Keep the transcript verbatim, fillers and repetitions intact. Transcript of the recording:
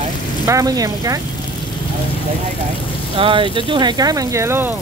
ba mươi ngàn một cái. Hai cái. Rồi cho chú hai cái mang về luôn.